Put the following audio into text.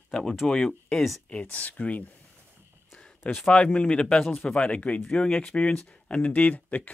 that will draw you is its screen. Those 5mm bezels provide a great viewing experience, and indeed the